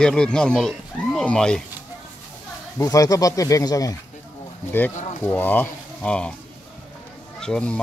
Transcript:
Lut nghal mawlh mawlh mai. Buhfai kha bat te beng zang e bag kua a chuan.